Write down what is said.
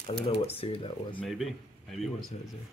I don't know what series that was. Maybe. Maybe it was.